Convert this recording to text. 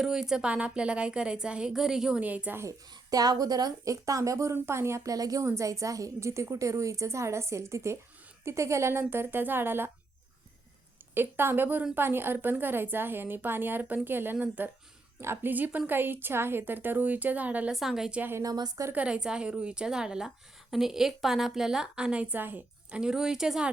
रुईचं पान आपल्याला काय करायचं आहे, घरी घेऊन यायचं आहे. त्या अगोदर एक तांब्या भरून पाणी आपल्याला घेऊन जायचं आहे. जिथे कुठे रुईचं झाड असेल तिथे तिथे गेल्यानंतर त्या झाडाला एक तांब्या भरून पाणी अर्पण करायचं आहे. आणि पाणी अर्पण केल्यानंतर आपली जी पण काही इच्छा आहे तर त्या रुईच्या झाडाला सांगायची आहे, नमस्कार करायचा आहे रुईच्या झाडाला आणि एक पान आपल्याला आणायचं आहे. आणि रुईच्या झाड.